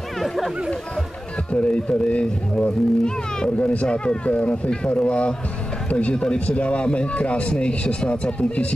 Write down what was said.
Který tady hlavní organizátorka Jana Fejfarová. Takže tady předáváme krásných 16,5 tisíc.